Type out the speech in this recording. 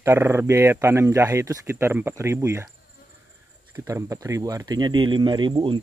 Biaya tanam jahe itu sekitar 4.000 ya. Sekitar 4.000, artinya di 5.000.